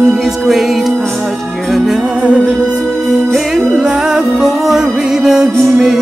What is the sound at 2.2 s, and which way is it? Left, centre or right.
Music, centre.